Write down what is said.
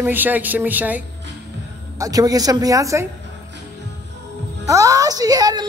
Shimmy shake, shimmy shake. Can we get some Beyonce? Oh, she had it.